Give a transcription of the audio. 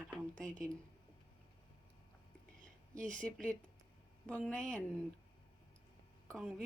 ห้องใต้ดิน 20 ลิตร เบิ่งในอันกล้อง